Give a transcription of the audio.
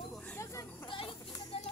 Dagan kayo.